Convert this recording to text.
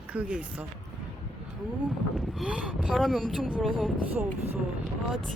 그게 있어. 오, 바람이 엄청 불어서 무서워 무서워. 아.